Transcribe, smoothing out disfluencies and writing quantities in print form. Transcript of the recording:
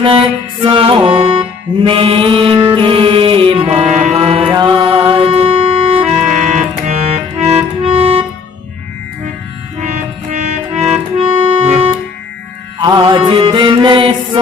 सोने के महाराज। आज दिन।